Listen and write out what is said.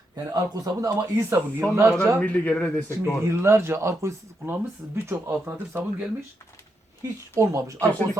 Yani Arko sabun da ama iyi sabun. Sonuna kadar milli gelire destek, Şimdi doğru. yıllarca Arko'yu siz kullanmışsınız. Birçok alternatif sabun gelmiş. Hiç olmamış. Arko Kesinlikle.